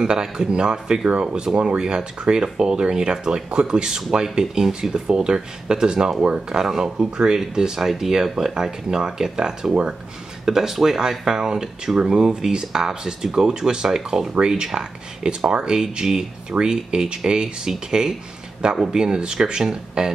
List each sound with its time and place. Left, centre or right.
0.0 s speech: centre
10.4 s speech: centre